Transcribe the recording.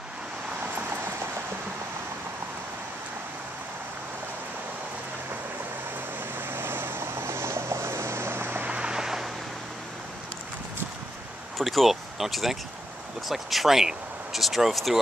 Pretty cool, don't you think? Looks like a train just drove through